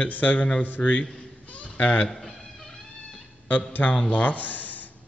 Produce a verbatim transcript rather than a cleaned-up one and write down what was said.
At seven oh three at Uptown Lofts.